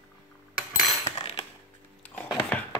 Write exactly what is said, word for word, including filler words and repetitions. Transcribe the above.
Recouvert.